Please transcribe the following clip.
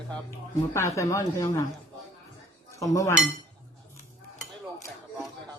หัวปลาแซลมอนพี่น้องค่ะ ของเมื่อวาน ไม่ลงแข่งกับน้องใช่ไหมครับ